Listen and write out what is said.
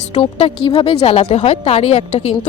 স্টোভটা কিভাবে জ্বালাতে হয় তারই একটা কিন্তু